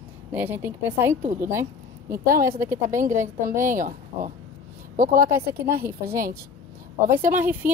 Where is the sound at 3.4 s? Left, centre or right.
Right.